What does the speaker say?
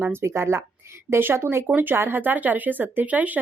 स्वीकारला. देशातून एकूण 4447.